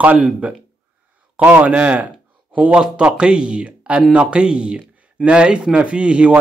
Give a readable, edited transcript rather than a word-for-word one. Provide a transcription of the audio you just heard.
قلب. قال: هو التقي النقي، لا إثم فيه.